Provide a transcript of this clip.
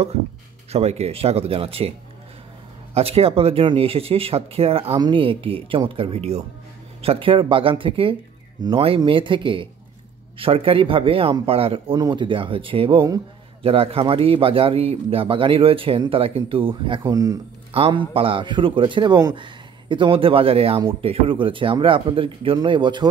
সবাইকে স্বাগত জানাচ্ছি। আজকে আপনাদের জন্য নিয়ে এসেছি সাতক্ষীরার আম নিয়ে একটি চমৎকার ভিডিও। সাতক্ষীরার বাগান থেকে 9 মে থেকে সরকারিভাবে আম পাড়ার অনুমতি দেওয়া হয়েছে এবং যারা খামারি বাগানি রয়েছেন তারা কিন্তু এখন আম পাড়া শুরু করেছেন এবং ইতিমধ্যে বাজারে আম উঠতে শুরু করেছে। আমরা আপনাদের জন্য এবছর